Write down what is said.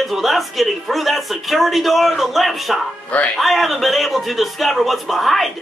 With us getting through that security door in the lamp shop. Right. I haven't been able to discover what's behind it.